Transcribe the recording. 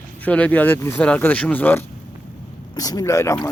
Şöyle bir adet lüfer arkadaşımız var. Bismillahirrahmanirrahim.